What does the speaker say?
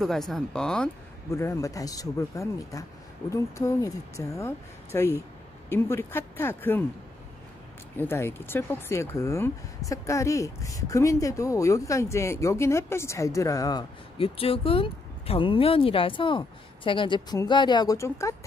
가서 한번 물을 한번 다시 줘볼까 합니다. 오동통해졌죠. 저희 임브리카타 금, 요다 여기 칠복스의 금 색깔이 금인데도 여기가 이제 여기는 햇볕이 잘 들어요. 이쪽은 벽면이라서 제가 이제 분갈이하고 좀 까타.